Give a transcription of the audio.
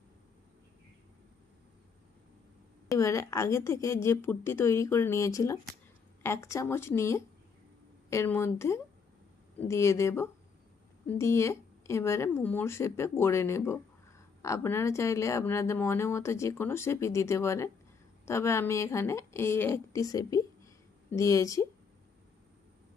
এবারে আগে থেকে যে পুরটি তৈরি করে নিয়েছিলাম 1 চামচ নিয়ে এর মধ্যে দিয়ে দেব। দিয়ে এবারে মোমোর শেপে গড়ে নেব। আপনারা চাইলে আপনাদের মনে মতো যে কোনো শেপই দিতে পারেন, তবে আমি এখানে এই একটি শেপই দিয়েছি।